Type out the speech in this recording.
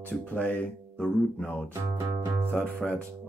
to play the root note, third fret.